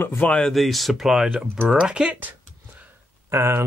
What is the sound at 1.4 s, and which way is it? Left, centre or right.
Speech, right.